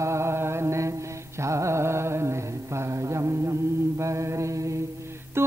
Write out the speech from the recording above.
शान पैगंबरी।